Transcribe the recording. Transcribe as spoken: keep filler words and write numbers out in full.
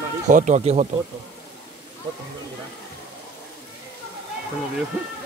Joto, aquí Joto. Joto. Joto.